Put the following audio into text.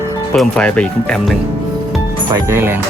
เพิ่มไฟไปอีกแอมป์หนึ่ง ไฟจะได้แรง